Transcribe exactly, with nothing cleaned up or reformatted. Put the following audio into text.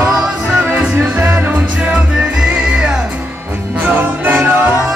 Sabes si es de noche o de día, donde no.